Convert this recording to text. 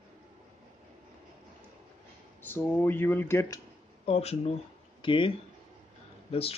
So you will get option okay. Let's